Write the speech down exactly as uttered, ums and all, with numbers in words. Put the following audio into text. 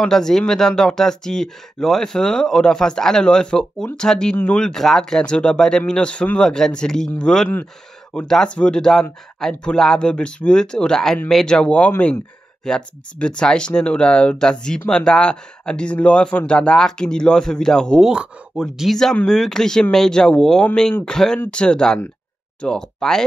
Und da sehen wir dann doch, dass die Läufe oder fast alle Läufe unter die null Grad Grenze oder bei der minus fünfer Grenze liegen würden. Und das würde dann ein Polarwirbel-Split oder ein Major Warming ja, bezeichnen, oder das sieht man da an diesen Läufen, und danach gehen die Läufe wieder hoch und dieser mögliche Major Warming könnte dann doch bald